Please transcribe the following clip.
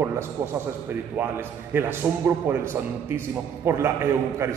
Por las cosas espirituales, el asombro por el Santísimo, por la Eucaristía.